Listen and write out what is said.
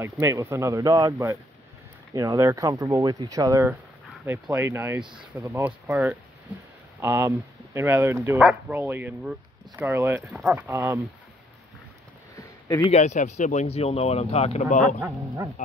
Like mate with another dog, but you know, they're comfortable with each other. They play nice for the most part. And rather than doing Broly and Scarlet, if you guys have siblings, you'll know what I'm talking about.